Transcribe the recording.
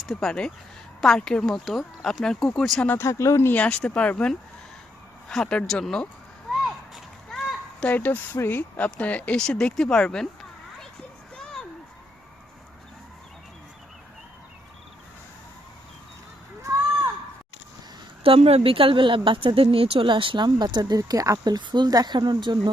আসতে পারে পার্কের মতো। আপনার কুকুর ছানা থাকলেও নিয়ে আসতে পারবেন হাঁটার জন্য। তাই এটা ফ্রি, আপনি এসে দেখতে পারবেন। তো আমরা বিকালবেলা বাচ্চাদের নিয়ে চলে আসলাম বাচ্চাদেরকে আপেল ফুল দেখানোর জন্য।